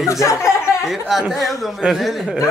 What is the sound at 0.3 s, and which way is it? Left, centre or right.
Speech, left.